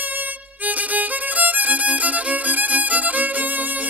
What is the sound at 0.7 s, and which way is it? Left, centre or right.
Violin, right.